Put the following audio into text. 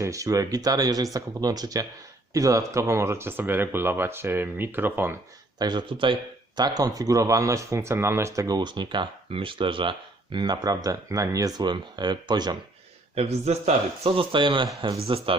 Siłę gitary, jeżeli taką podłączycie, i dodatkowo możecie sobie regulować mikrofony. Także tutaj ta konfigurowalność, funkcjonalność tego głośnika, myślę, że naprawdę na niezłym poziomie. W zestawie, co dostajemy w zestawie?